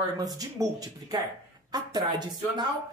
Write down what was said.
Formas de multiplicar. A tradicional.